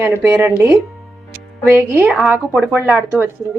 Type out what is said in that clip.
అని పేరండి. వేగి ఆకు పొడి పొడిలాడుతూ వచ్చింది.